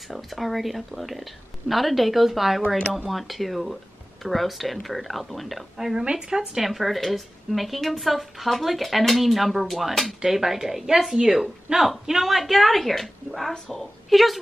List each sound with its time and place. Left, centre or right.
0.1 s speech: centre
5.8 s a woman's voice: centre